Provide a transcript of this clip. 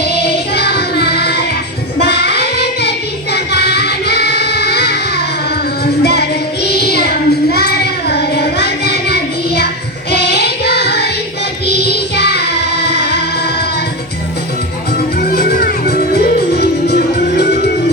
देश हमारा भारत जिसका नाम, धरती अंबर पर्वत नदिया, ये जो इसकी शान।